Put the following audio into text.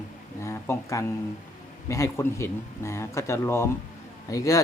นะป้องกัน ไม่ให้คนเห็นนะฮะก็จะล้อม อันนี้ก็